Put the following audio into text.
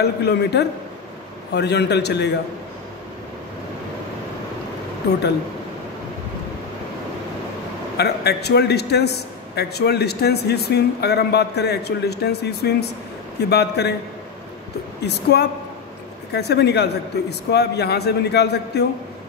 12 kilometre horizontal चलेगा total. और actual distance ही swim अगर हम बात करें, एक्चुअल डिस्टेंस ही स्विम्स की बात करें तो इसको आप कैसे भी निकाल सकते हो, इसको आप यहाँ से भी निकाल सकते हो।